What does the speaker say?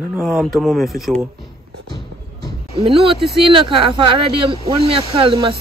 I don't know what happened to mommy fi true. Mi notice, yuh know, 'cause fi other day when mi a call him a